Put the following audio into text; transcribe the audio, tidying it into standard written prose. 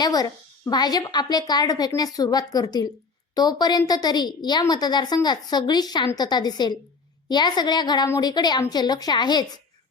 भाजप आपले कार्ड फेकण्यास सुरुवात करतील. तोपर्यंत तरी या मतदारसंघात सगळी शांतता दिसेल. या सगळ्या घडामोडीकडे आमचे लक्ष आहेच.